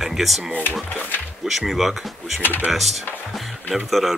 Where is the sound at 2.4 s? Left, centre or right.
Left.